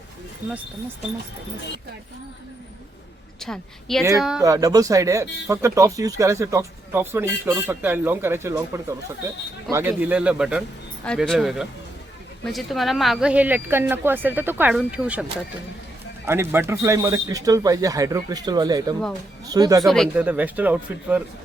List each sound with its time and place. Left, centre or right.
3.4 s speech: centre
4.4 s speech: centre
16.2 s speech: centre
19.8 s speech: centre